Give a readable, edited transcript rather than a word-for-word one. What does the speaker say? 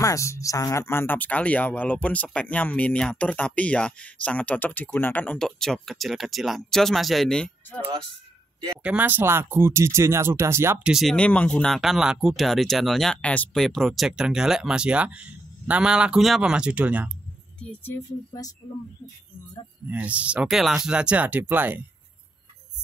Mas, sangat mantap sekali ya, walaupun speknya miniatur tapi ya sangat cocok digunakan untuk job kecil-kecilan. Jos Mas ya ini. Jos. Oke Mas, lagu DJ-nya sudah siap. Di sini menggunakan lagu dari channelnya SP Project Trenggalek Mas ya. Nama lagunya apa Mas judulnya? DJ Full Bass Volume. Yes. Oke, langsung saja di play.